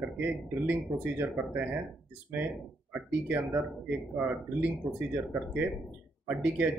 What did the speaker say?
करके एक drilling procedure करते हैं, जिसमें हड्डी के अंदर एक ड्रिलिंग प्रोसीजर करके हड्डी के।